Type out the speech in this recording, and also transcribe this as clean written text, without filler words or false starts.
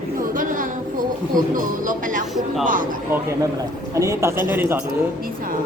หนูก็ครูหนูลบไปแล้วครูเพิ่งบอกอ่ะ โอเคไม่เป็นไร อันนี้ตัดเส้นด้วยดินสอหรือ ดินสอ